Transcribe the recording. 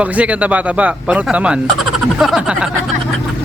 Bagsik ang taba-taba, panot naman.